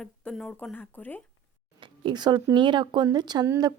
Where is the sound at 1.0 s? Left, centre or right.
Left.